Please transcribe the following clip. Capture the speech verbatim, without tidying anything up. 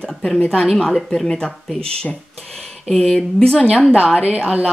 per metà animale e per metà pesce. E bisogna andare alla